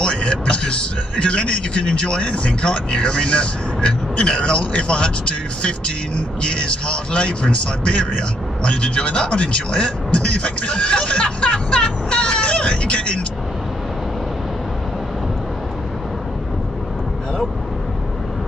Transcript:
It because you can enjoy anything, can't you? I mean, you know, if I had to do 15 years hard labour in Siberia, you'd enjoy that? I'd enjoy it. You think so? Yeah, you get in. Hello?